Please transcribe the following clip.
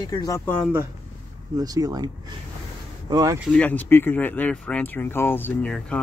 Speakers up on the ceiling. Oh, actually, you got some speakers right there for answering calls in your car.